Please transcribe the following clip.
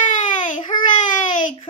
Hooray! Hooray!